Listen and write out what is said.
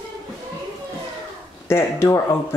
That door open.